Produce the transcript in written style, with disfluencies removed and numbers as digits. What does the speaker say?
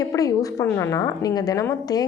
எப்படி யூஸ் பண்ணணுன்னா, நீங்கள் தினமும்